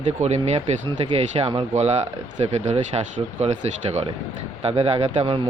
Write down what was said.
করিম মিয়া পেছন থেকে এসে আমার গলা চেপে ধরে শ্বাসরোধ করার চেষ্টা করে। তাদের আঘাতে আমার।